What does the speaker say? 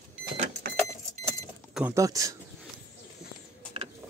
Contact.